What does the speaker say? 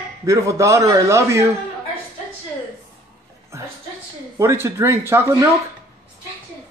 Beautiful daughter, I love you. Our stretches. Our stretches. What did you drink? Chocolate milk? Stretches.